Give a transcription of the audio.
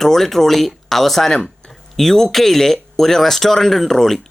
Trolley trolley അവസാനം UKയിലെ ഒരു റെസ്റ്റോറൻറ്റും trolley.